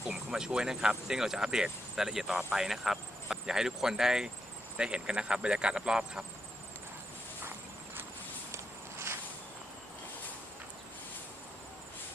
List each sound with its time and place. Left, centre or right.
0.0 s speech: centre
8.5 s walk: right